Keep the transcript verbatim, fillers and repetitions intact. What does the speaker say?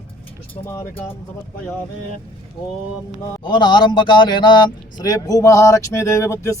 పుష్పమాలికాం సమర్పయామి. ఓం భవన ఆరంభకాలేన శ్రీ భూమహాలక్ష్మీదేవి బుద్ధి.